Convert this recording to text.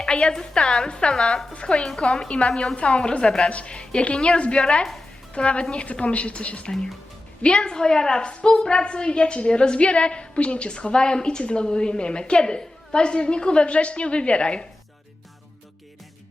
A ja zostałam sama z choinką i mam ją całą rozebrać. Jak jej nie rozbiorę, to nawet nie chcę pomyśleć, co się stanie. Więc chojara, współpracuj, ja ciebie rozbiorę, później cię schowają i cię znowu wyjmiemy. Kiedy? W październiku, we wrześniu, wybieraj.